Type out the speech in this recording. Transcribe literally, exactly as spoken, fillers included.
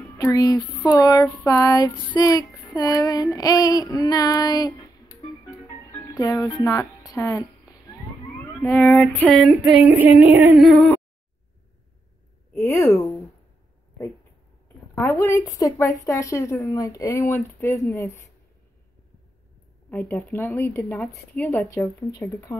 Three, four, five, six, seven, eight, nine. That was not ten. There are ten things you need to know. Ew. Like, I wouldn't stick my stashes in, like, anyone's business. I definitely did not steal that joke from Chugga.